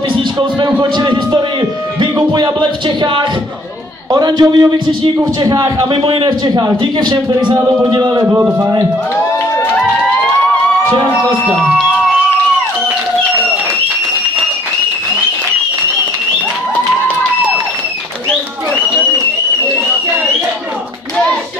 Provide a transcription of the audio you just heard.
Písničkou jsme ukončili historii výkupu jablek v Čechách, oranžovýho vykřičníku v Čechách a mimo jiné v Čechách. Díky všem, kteří se na tom podíleli, bylo to fajn. Všem tleskám.